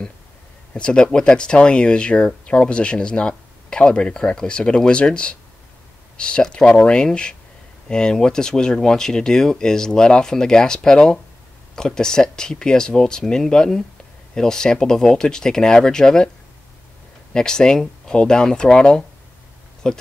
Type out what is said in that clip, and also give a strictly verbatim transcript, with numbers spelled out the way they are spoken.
And so that what that's telling you is your throttle position is not calibrated correctly. So go to Wizards, set throttle range, and what this wizard wants you to do is let off on the gas pedal, click the set T P S volts min button. It'll sample the voltage, take an average of it. Next thing, hold down the throttle, click